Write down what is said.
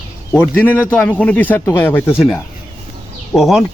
অরিজিনালে তো আমি কোনো বিচার তো পাইতেছি না। ওখন।